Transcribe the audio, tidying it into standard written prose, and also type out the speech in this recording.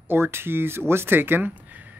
Ortiz was taken.